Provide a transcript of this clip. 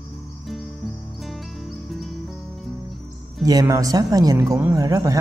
Về màu sắc nhìn cũng rất là hấp.